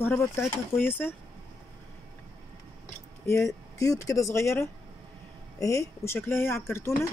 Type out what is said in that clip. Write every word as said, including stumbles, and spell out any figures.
الكهرباء بتاعتها كويسة، هي cute كده صغيرة اهي، وشكلها هي على الكرتونه.